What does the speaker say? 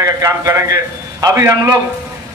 का काम करेंगे। अभी हम लोग।